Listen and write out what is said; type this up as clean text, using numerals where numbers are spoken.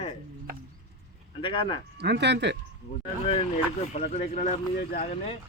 అంతేకానా? అంతే అంతే. 11 ఎకరాల మీద జాగానే.